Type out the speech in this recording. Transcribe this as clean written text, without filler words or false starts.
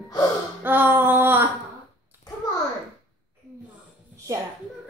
Oh. Come on. Come on. Shut up.